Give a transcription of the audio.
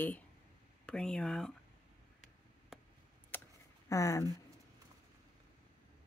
Bring you out.